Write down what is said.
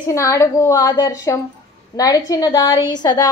వేసిన అడుగు ఆదర్శం, నడిచిన దారి సదా.